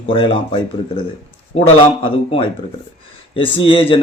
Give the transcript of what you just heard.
குறையலாம், வாய்ப்பு இருக்கிறது. கூடலாம், அதுக்கும் வாய்ப்பு இருக்கிறது. எஸ்சிஏ.